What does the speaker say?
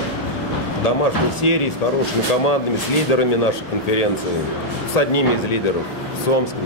Домашней серии с хорошими командами, с лидерами нашей конференции, с одними из лидеров, с Омском.